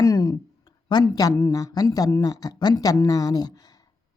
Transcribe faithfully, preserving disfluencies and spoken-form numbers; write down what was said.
วันจันทร์นะวันจันทร์นะวันจันทร์นาเนี่ย